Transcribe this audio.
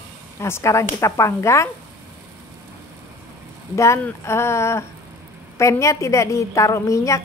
Nah, sekarang kita panggang. Dan pannya tidak ditaruh minyak.